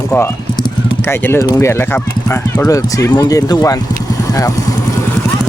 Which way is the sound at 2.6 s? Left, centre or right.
Left.